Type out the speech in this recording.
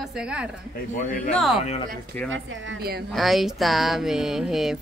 Se agarran. No. La Cristina. Bien. Ahí está mi jefe.